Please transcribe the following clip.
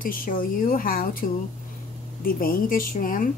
To show you how to devein the shrimp.